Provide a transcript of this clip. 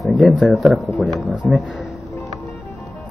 現在だったらここにありますね。